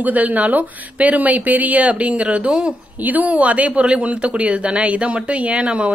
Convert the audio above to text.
ஓங்குதல்னாலும் பெருமை, பெரிய அப்படிங்கிறதும் இதுவும் அதே பொருளை உணர்த்தக்கூடியது தானே. இதை மட்டும் ஏன் நம்ம